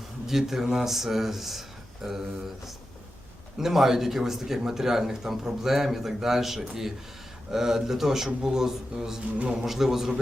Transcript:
Діти в нас не мають якихось таких матеріальних там проблем і так далі. І для того, щоб було, ну, можливо зробити.